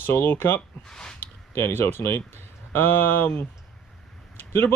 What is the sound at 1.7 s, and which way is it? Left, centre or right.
Speech, left.